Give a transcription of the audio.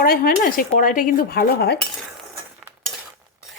কড়াই হয় না, সেই কড়াইটা কিন্তু ভালো হয়।